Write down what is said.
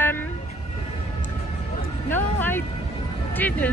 No, I didn't.